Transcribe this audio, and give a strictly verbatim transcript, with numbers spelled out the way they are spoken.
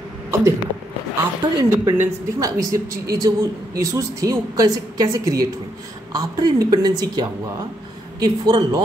अब देखना after independence, देखना इस ये जो इशूज थी वो कैसे कैसे क्रिएट हुई। आफ्टर इंडिपेंडेंसी क्या हुआ कि for a long.